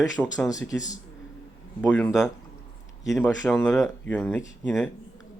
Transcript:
5.98 boyunda yeni başlayanlara yönelik yine.